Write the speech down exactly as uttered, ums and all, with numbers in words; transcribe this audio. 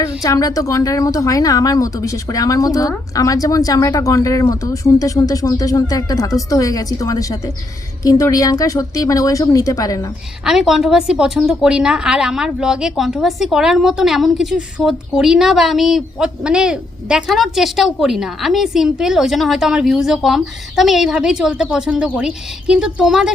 চামড়া তো গন্ডারের মতো হয় না, আমার মতো, বিশেষ করে আমার মতো, আমার যেমন চামড়াটা গন্ডারের মতো, শুনতে শুনতে শুনতে শুনতে একটা ধাতস্থ হয়ে গেছি তোমাদের সাথে, কিন্তু রিয়াঙ্কা সত্যি মানে ও এসব নিতে পারে না। আমি কন্ট্রোভার্সি পছন্দ করি না, আর আমার ব্লগে কন্ট্রোভার্সি করার মতন এমন কিছু শোধ করি না, বা আমি মানে দেখানোর চেষ্টাও করি না। আমি সিম্পল, ওই জন্য হয়তো আমার ভিউজও কম, তো আমি এইভাবেই চলতে পছন্দ করি। কিন্তু তোমাদের